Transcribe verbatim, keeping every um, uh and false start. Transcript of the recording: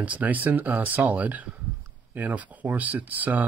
It's nice and uh, solid. And of course, it's uh,